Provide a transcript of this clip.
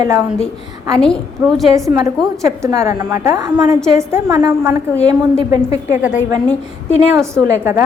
ఎలా ఉంది అని ప్రూవ్ చేసి మనకు చెప్తున్నారన్నమాట. మనం చేస్తే మనకు ఏముంది, బెనిఫిటే కదా, ఇవన్నీ తినే వస్తువులే కదా.